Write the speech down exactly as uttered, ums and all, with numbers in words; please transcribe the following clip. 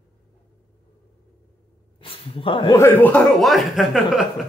What? What? What? What?